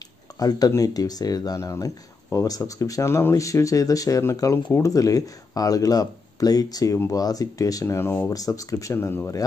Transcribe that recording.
Alternatives എഴുതാനാണ്. Over subscription നമ്മൾ issue ചെയ്ത ഷെയറിനേക്കാളും കൂടുതൽ ആളുകൾ അപ്ലൈ ചെയ്യുമ്പോൾ ആ സിറ്റുവേഷനാണ് ഓവർ സബ്സ്ക്രിപ്ഷൻ എന്ന് പറയുക.